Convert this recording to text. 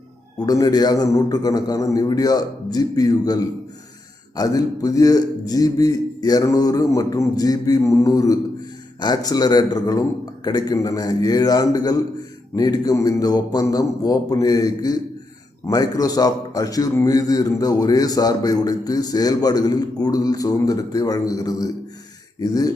உடனடியாக நூற்றுக்கணக்கான நிவிடியா ஜிபியுகள், அதில் புதிய GB200 மற்றும் GB300 ஆக்சிலரேட்டர்களும் கிடைக்கின்றன. 7 ஆண்டுகள் நீடிக்கும் இந்த ஒப்பந்தம் ஓப்பன் ஏஐக்கு மைக்ரோசாஃப்ட் அஷ்யூர் மீது இருந்த ஒரே சார்பை உடைத்து செயல்பாடுகளில் கூடுதல் சுதந்திரத்தை வழங்குகிறது. இது.